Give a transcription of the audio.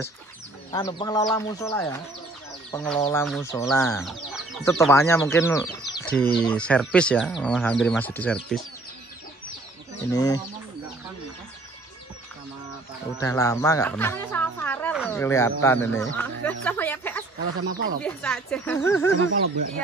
Anu pengelola musola ya. Pengelola musola. Itu temannya mungkin di servis ya, Mas Andri masih di servis. Ini udah lama nggak pernah sama Farel loh. Kelihatan ini. Sama YPS. Kalau sama Palop. Biasa aja. Sama Palop. Iya.